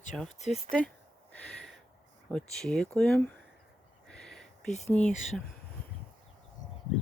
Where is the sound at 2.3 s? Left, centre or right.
Centre.